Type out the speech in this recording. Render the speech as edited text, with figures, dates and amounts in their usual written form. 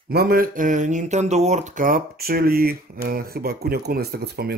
Mamy Nintendo World Cup, czyli chyba Kunio-kuny, z tego co pamiętam.